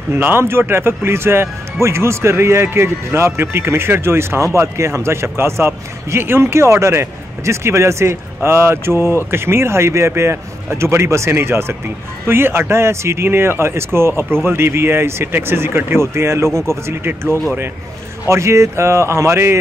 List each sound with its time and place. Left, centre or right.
0.1 s speech: right